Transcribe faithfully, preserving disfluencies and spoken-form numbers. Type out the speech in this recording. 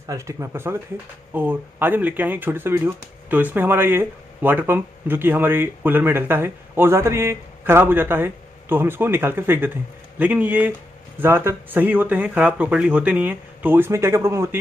आरएसटेक में आपका स्वागत है और आज हम लेके आए हैं एक छोटे सा वीडियो। तो इसमें हमारा ये वाटर पंप जो कि हमारे कूलर में डलता है और ज़्यादातर ये ख़राब हो जाता है तो हम इसको निकाल कर फेंक देते हैं, लेकिन ये ज़्यादातर सही होते हैं, ख़राब प्रॉपर्ली होते नहीं हैं। तो इसमें क्या क्या प्रॉब्लम होती है।